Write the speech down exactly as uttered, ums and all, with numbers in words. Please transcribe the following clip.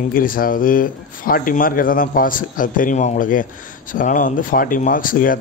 Increase ஆகுது. Forty mark எடுத்தால் தான் பாஸ், அது தெரியுமா உங்களுக்கு? ஸோ அதனால் வந்து ஃபார்ட்டி மார்க்ஸுக்கு.